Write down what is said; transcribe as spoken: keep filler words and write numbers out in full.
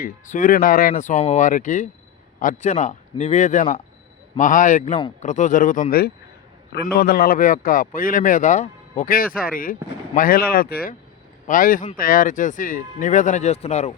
సూర్యనారాయణ స్వామి వారికి అర్చన, నివేదన, మహాయజ్ఞం క్రతువు జరుగుతుంది. రెండు వందల నలభై ఒక్క పొయ్యిల మీద ఒకేసారి మహిళలతో పాయసం తయారు చేసి నివేదన చేస్తున్నారు.